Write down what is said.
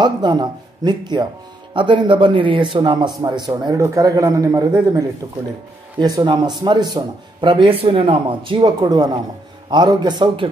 ವಾಗ್ದಾನ ನಿತ್ಯ. ಆದ್ದರಿಂದ ಬನ್ನಿರಿ, ಯೇಸು ನಾಮ ಸ್ಮರಿಸೋಣ. ಎರಡು ಕರೆಗಳನ್ನು ನಿಮ್ಮ ಹೃದಯದ ಮೇಲೆ ಇಟ್ಟುಕೊಳ್ಳಿರಿ. ಯೇಸು ನಾಮ ಸ್ಮರಿಸೋಣ. ಪ್ರಭು ಯೇಸುವಿನ ನಾಮ ಜೀವ ಕೊಡುವ ನಾಮ, ಆರೋಗ್ಯ ಸೌಖ್ಯ.